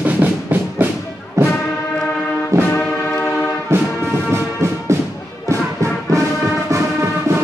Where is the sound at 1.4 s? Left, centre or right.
Right.